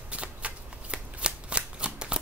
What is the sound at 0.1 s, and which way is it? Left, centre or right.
Shuffling cards, right.